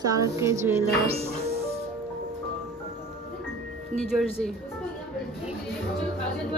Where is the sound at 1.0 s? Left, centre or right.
Right.